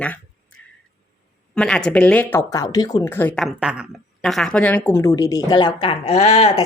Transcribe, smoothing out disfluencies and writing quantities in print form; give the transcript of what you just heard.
นะ มันอาจจะเป็นเลขเก่าๆที่คุณเคยตามๆนะคะ เพราะฉะนั้นกลุ่มดูดีๆก็แล้วกัน เออแต่